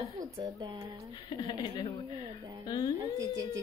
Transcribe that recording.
负责的，对的，啊，姐姐。